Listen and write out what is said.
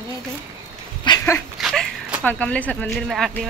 वहाँ कमलेश्वर मंदिर में आरती।